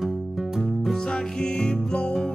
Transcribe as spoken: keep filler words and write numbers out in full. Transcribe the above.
'Cause I keep blowing.